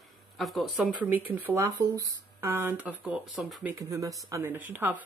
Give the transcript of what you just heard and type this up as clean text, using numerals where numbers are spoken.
I've got some for making falafels, and I've got some for making hummus, and then I should have